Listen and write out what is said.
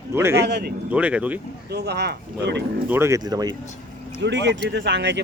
जोडे काय? जोडे काय दोघी? दोघं हा. बरोबर, जोडं घेतली तर माई. जोडी घेतली तर सांगायचे.